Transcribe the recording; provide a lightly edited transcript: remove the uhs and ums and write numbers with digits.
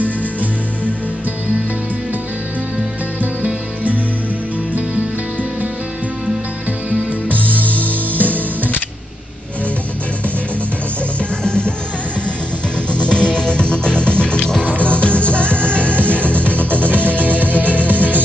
(no speech)